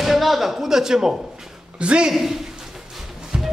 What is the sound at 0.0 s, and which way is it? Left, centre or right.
Speech, centre.